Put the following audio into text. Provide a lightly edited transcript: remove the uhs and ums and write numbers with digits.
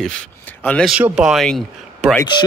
Unless you're buying brake shoes.